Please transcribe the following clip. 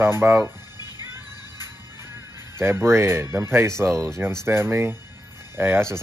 Talking about? That bread, them pesos, you understand me? Hey, that's just